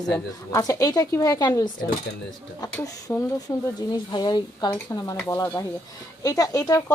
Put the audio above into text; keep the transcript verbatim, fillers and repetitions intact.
আচ্ছা, এইটা কি ভাইয়া ক্যান্ডেল স্ট্যান্ড? এটাও ক্যান্ডেল স্ট্যান্ড। এত সুন্দর সুন্দর জিনিস ভাইয়ার কালেকশনে, মানে বলার বাহিরে। এটা এটার।